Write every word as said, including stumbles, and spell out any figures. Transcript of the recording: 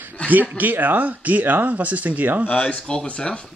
G, G R, G R, was ist denn G R? Äh, ist Grand Reserve.